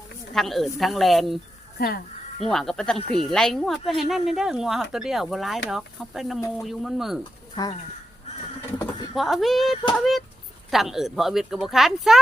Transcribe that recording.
ทางเอิดทางแลน ค่ะ งัวก็ไปทางผีไล่งัวไปให้นั่นนี่เด้องัวเฮาตัวเดียวบ่หลายดอกเฮาไปนำหมู่อยู่มันมือ ค่ะ พออวิทย์พออวิทย์ทางเอิดพออวิทย์ก็บ่ค้านซ